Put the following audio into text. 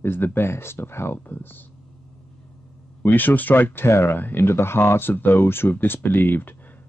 is the best of helpers. We shall strike terror into the hearts of those who have disbelieved.